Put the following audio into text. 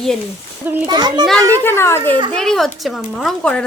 ইয়ে নি। তুমি লিখে নাও। না, লিখে নাও আগে, দেরি হচ্ছে মাম্মা, ওরম করে না।